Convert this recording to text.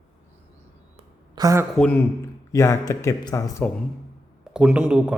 ถ้าคุณอยากจะเก็บสะสม คุณต้องดูก่อน